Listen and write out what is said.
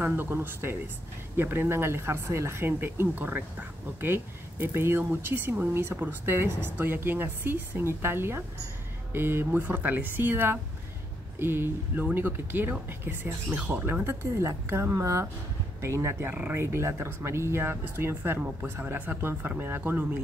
Con ustedes y aprendan a alejarse de la gente incorrecta, ¿ok? He pedido muchísimo en misa por ustedes. Estoy aquí en Asís, en Italia, muy fortalecida, y lo único que quiero es que seas mejor. Levántate de la cama, peínate, arréglate, Rosmaría, estoy enfermo, pues abraza tu enfermedad con humildad.